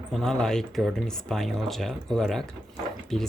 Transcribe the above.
Ona layık gördüm İspanyolca olarak. Bir.